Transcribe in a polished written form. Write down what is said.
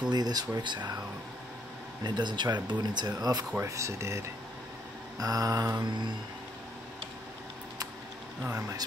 Hopefully this works out and it doesn't try to boot into, of course it did. Oh, am I